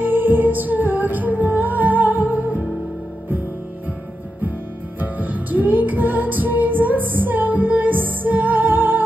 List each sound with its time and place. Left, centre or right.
0.0 s music: right
5.0 s music: right